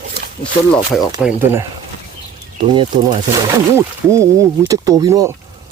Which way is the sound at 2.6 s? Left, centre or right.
Centre.